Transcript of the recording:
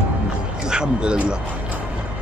الحمد لله.